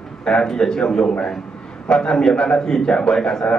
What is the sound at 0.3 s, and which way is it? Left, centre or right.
A man's voice, centre.